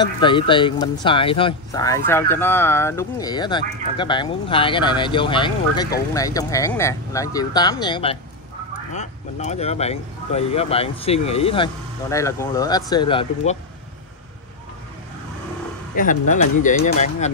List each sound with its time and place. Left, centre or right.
0.0 s speech: centre
16.0 s speech: left